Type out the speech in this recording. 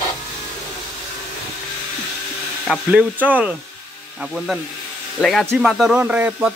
Kable ucul. Ngapunten. Lek ngaji matur nuwun repot.